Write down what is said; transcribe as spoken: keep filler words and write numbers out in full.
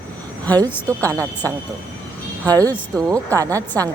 हळूच तो कानात सांगतो, हळूच तो कानात सांगतो.